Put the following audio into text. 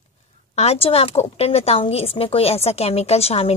आज जो मैं आपको उबटन बताऊंगी इसमें कोई ऐसा केमिकल शामिल